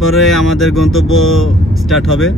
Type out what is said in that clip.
পরে আমাদের গন্তব্য স্টার্ট হবে।